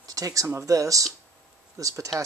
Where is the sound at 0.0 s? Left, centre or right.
Right.